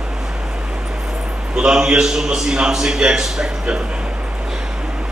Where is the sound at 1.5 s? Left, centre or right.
Centre.